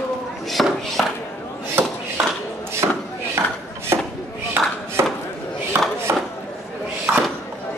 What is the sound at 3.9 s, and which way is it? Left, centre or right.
Chop, right.